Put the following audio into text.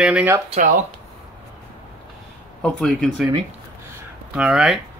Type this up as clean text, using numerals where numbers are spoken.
Standing up tall. Hopefully you can see me. All right.